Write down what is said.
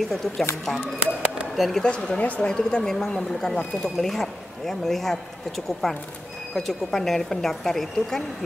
Tutup jam 4. Dan kita sebetulnya setelah itu kita memang memerlukan waktu untuk melihat, ya, melihat kecukupan dari pendaftar itu kan.